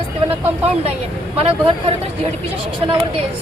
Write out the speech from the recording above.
त्यांना कंपाऊंड नाही आहे. मला भर खरं तर झेडपीच्या शिक्षणावर.